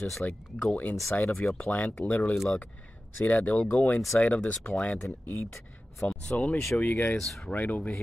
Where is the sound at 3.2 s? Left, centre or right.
Left.